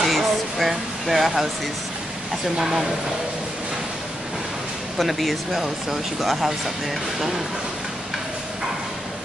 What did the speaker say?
Is where our house is. That's where my mom gonna be as well. So she got a house up there. So.